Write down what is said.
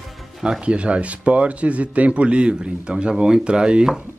Aqui já esportes e tempo livre, então já vão entrar aí.